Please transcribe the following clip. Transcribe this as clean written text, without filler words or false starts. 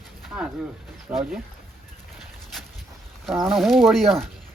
હા, લાવજો. તાણ હું વળી આ.